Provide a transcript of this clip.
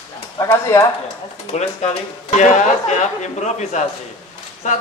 Makasih ya. Boleh sekali. Ya, siap improvisasi.